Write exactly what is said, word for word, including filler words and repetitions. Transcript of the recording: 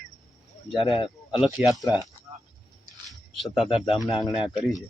જ્યારે અલખ યાત્રા સત્તાધાર ધામના આંગણે આ કરી છે.